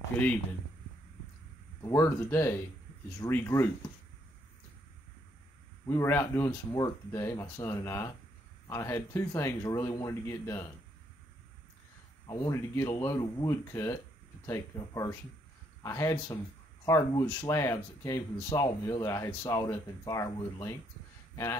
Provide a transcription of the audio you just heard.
Good evening. The word of the day is regroup. We were out doing some work today, my son and I. I had two things I really wanted to get done. I wanted to get a load of wood cut to take to a person. I had some hardwood slabs that came from the sawmill that I had sawed up in firewood length, and I